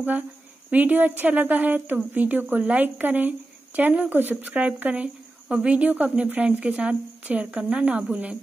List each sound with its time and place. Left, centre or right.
0.7 s speech: right